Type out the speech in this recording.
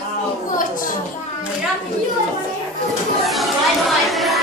Coach.